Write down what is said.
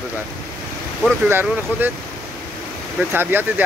ببر. برو تو درون خودت، به طبیعت.